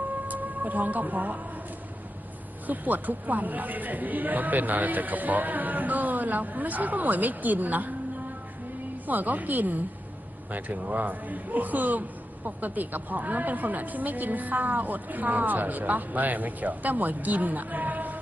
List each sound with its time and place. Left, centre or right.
0.3 s speech: right
2.6 s speech: right
9.0 s speech: right